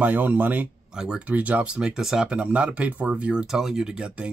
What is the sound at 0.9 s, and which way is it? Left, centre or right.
Speech, centre.